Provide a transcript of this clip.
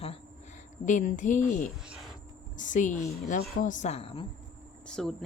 เด่นที่ 4 แล้วก็ 3 สูตร